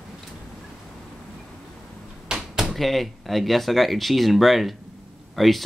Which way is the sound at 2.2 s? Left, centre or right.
Centre.